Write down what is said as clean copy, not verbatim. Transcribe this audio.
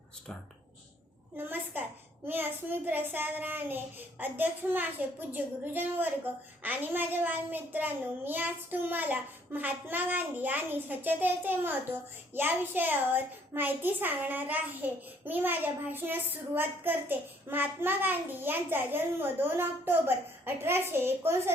Start. नमस्कार, मी अस्मी प्रसाद राणे. अध्यक्ष महाशय, पूज्य गुरुजन वर्ग आणि माझ्या बालमित्रांनो, मी आज तुम्हाला महात्मा गांधी आणि स्वच्छतेचे महत्त्व या विषयावर माहिती सांगणार आहे. मी माझ्या भाषणास सुरुवात करते. महात्मा गांधी यांचा जन्म 2 ऑक्टोबर 1869.